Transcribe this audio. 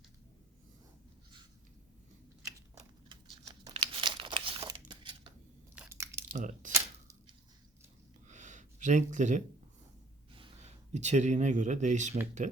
Evet. Renkleri içeriğine göre değişmekte.